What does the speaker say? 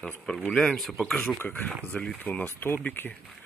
Сейчас прогуляемся, покажу, как залиты у нас столбики.